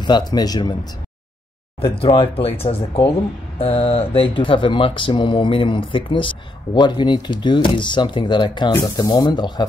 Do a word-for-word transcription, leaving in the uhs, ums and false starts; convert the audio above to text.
that measurement. The drive plates, as they call them, uh, they do have a maximum or minimum thickness. What you need to do is something that I can't at the moment. I'll have